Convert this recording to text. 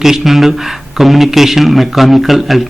And communication, mechanical,